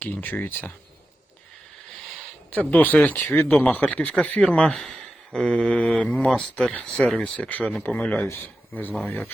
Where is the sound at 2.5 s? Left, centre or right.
Left.